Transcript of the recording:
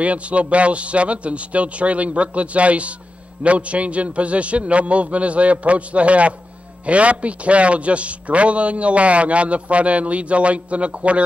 Advance Lobel seventh and still trailing Brooklet's Ice. No change in position, no movement as they approach the half. Happy Cal just strolling along on the front end, leads a length and a quarter.